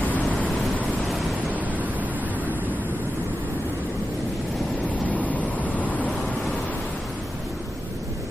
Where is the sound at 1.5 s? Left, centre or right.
Right.